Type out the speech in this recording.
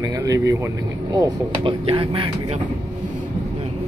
หนึ่งรีวิวคนหนึ่งโอ้โหเปิดยากมากเลยครับ